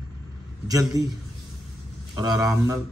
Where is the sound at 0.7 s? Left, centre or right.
Centre.